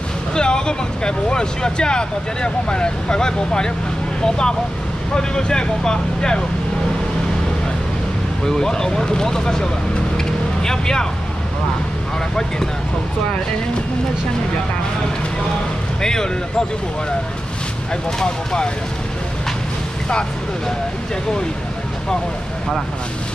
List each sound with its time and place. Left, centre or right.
0.3 s speech: centre
8.5 s speech: centre
10.1 s vehicle: centre
16.0 s speech: centre
18.2 s speech: centre